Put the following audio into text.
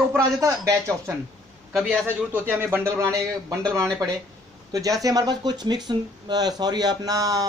ऊपर आ जाता है बैच ऑप्शन। कभी ऐसा जरूरत होती है हमें बंडल बनाने पड़े, तो जैसे हमारे पास कुछ मिक्स सॉरी अपना।